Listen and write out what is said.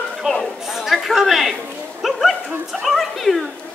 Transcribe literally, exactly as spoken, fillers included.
Coats! They're coming! The Redcoats are here!